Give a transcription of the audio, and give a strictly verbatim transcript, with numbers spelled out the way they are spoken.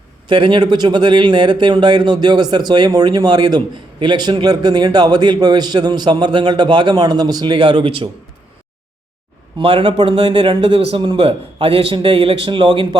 തെരഞ്ഞെടുപ്പ് ചുമതലയിൽ നേരത്തെ ഉണ്ടായിരുന്ന ഉദ്യോഗസ്ഥർ സ്വയം ഒഴിഞ്ഞുമാറിയതും ഇലക്ഷൻ ക്ലർക്ക് നീണ്ട അവധിയിൽ പ്രവേശിച്ചതും സമ്മർദ്ദങ്ങളുടെ ഭാഗമാണെന്ന് മുസ്ലിം ലീഗ് ആരോപിച്ചു. മരണപ്പെടുന്നതിന്റെ രണ്ട് ദിവസം മുൻപ് അജേഷിന്റെ ഇലക്ഷൻ ലോഗിൻ.